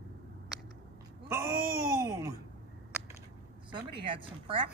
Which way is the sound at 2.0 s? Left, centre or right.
Centre.